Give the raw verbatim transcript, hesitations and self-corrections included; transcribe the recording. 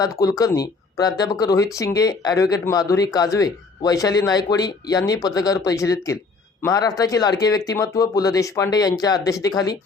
कुलकर्णी, प्राध्यापक रोहित शिंगे, ॲडव्होकेट माधुरी काजवे, वैशाली नायकवडी यांनी पत्रकार परिषदेत केले. महाराष्ट्राचे लाडके व्यक्तिमत्व पु ल देशपांडे यांच्या अध्यक्षतेखाली.